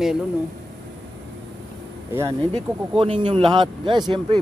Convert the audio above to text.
Melon, no. Ayan, hindi ko kukunin yung lahat, guys. Siyempre,